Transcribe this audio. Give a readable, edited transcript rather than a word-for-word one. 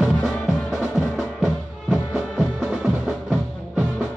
(no speech)